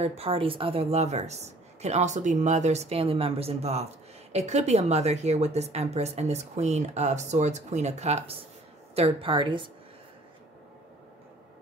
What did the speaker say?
Third parties, other lovers. Can also be mothers, family members involved. It could be a mother here with this Empress and this Queen of Swords, Queen of Cups, third parties.